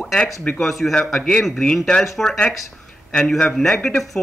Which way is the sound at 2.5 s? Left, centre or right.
Centre.